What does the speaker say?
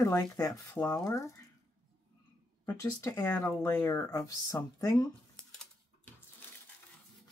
I like that flower, but just to add a layer of something.